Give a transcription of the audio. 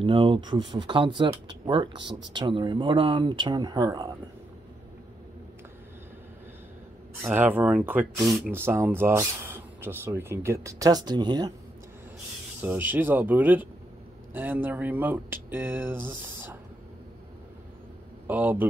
No proof of concept works. Let's turn the remote on, turn her on. I have her in QuickBoot and sounds off just so we can get to testing here. So she's all booted and the remote is all booted.